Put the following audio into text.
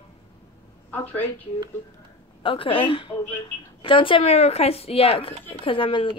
I'll trade you. Okay. Game over. Don't send me a request yet, because I'm in the